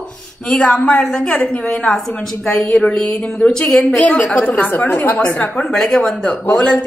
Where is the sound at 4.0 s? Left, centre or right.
Left.